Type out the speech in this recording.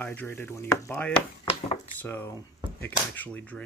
Hydrated when you buy it, so it can actually drink.